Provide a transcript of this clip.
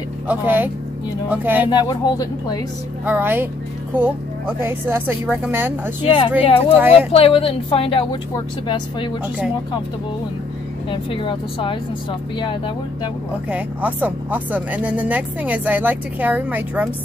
Okay. You know, okay. And that would hold it in place. All right. Cool. Okay, so that's what you recommend? A shoestring to tie it? We'll play with it and find out which works the best for you, which is more comfortable, and figure out the size and stuff. But yeah, that would work. Okay, awesome, awesome. And then the next thing is I like to carry my drum